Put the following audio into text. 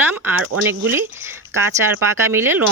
আর অনেকগুলি কাঁচা আর পাকা মিলে।